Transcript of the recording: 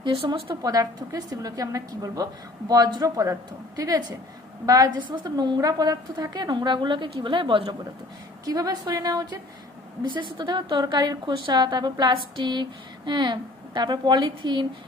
যে সমস্ত পদার্থকে সেগুলোকে আমরা কি বলবো? বজ্র পদার্থ, ঠিক আছে? বা যে সমস্ত নোংরা পদার্থ থাকে, নোংরাগুলোকে কি বলা হয়? বজ্র পদার্থ। কিভাবে সরিয়ে নেওয়া উচিত? বিশেষত দেখো তরকারির খোসা, তারপর প্লাস্টিক, হ্যাঁ, তারপর পলিথিন।